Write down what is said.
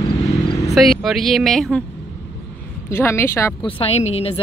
सही। और ये मैं हूँ जो हमेशा आपको साए में ही नज़र।